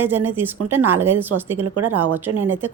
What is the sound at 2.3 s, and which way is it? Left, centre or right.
Speech, right.